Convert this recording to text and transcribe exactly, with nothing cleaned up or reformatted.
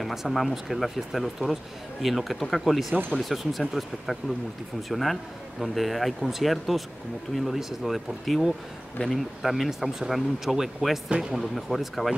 Más amamos, que es la fiesta de los toros, y en lo que toca Coliseo, Coliseo es un centro de espectáculos multifuncional, donde hay conciertos, como tú bien lo dices, lo deportivo. Venimos, también estamos cerrando un show ecuestre con los mejores caballos.